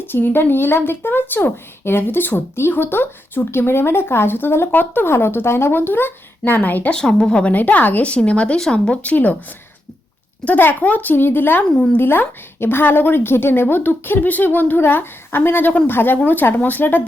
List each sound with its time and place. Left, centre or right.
0.0 s speech: left
6.9 s a woman's voice: centre
7.5 s speech: left
10.4 s speech: left